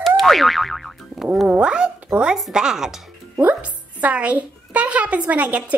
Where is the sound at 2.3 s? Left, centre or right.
Centre.